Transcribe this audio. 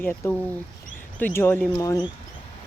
To Jolimont.